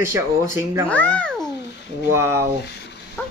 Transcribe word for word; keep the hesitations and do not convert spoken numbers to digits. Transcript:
Siya oh, same lang oh. Wow! Wow.